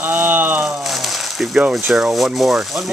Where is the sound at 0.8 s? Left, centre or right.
Centre.